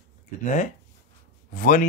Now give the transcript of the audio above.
कितना है? 1।